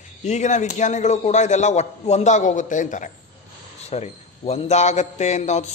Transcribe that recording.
ಈಗಿನ ವಿಜ್ಞಾನಿಗಳು ಕೂಡ ಇದೆಲ್ಲ ಒಂದಾಗೋಗುತ್ತೆ ಅಂತಾರೆ. ಸರಿ, ಒಂದಾಗತ್ತೆ ಅನ್ನೋದು.